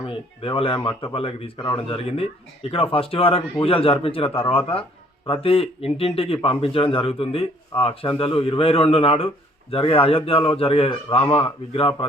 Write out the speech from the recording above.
దేవాలయం మక్తపల్లెకి తీసుకురావడం జరిగింది. ఇక్కడ ఫస్ట్ వరకు పూజలు జరిపించిన తర్వాత ప్రతి ఇంటింటికి పంపించడం జరుగుతుంది. ఆ అక్షంతలు 22 నాడు జరిగే అయోధ్యలో జరిగే రామ విగ్రహ.